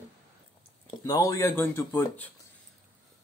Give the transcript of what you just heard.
Now we are going to put